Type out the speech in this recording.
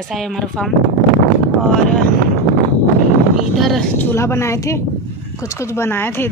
ऐसा है हमारा फार्म। और इधर चूल्हा बनाए थे, कुछ कुछ बनाए थे।